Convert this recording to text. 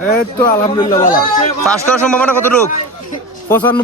এই তো আলহামদুলিল্লাহ ভালো। পাস করার সম্ভাবনা কতটুকু? 95।